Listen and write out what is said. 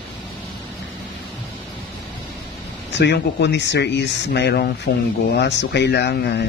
So yung kuko ni sir is mayroong fungus. So kailangan